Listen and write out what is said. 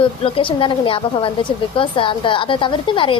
Location தான் எனக்கு ஞாபகம் வந்துச்சு. Because அதை தவிர்த்து வேறு.